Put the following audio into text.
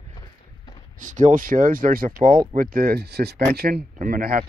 Still shows there's a fault with the suspension. I'm gonna have